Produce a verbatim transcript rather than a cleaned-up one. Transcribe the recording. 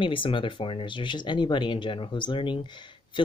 Maybe some other foreigners or just anybody in general who's learning.